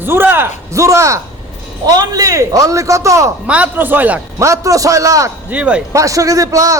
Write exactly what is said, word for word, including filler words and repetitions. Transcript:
জোড়া। জোড়া। Only. Only কত? মাত্র ছয় লাখ। মাত্র ছয় লাখ। জি ভাই। পাঁচশো কেজি প্লাস।